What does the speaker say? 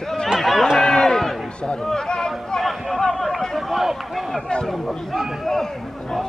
September.